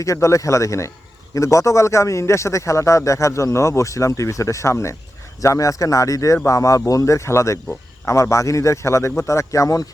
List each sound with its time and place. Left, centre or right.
0.0 s a man's voice: left